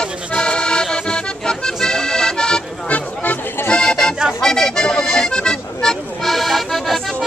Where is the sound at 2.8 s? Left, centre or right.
Left.